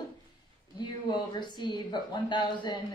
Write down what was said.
You will receive 1,000.